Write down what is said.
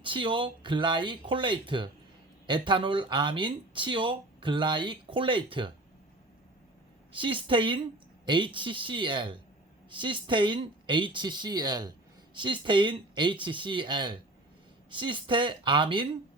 Thioglycolate, 에탄올 아민 thioglycolate, 시스테인 HCl, 시스테인 HCl, 시스테인 HCl, 시스테아민.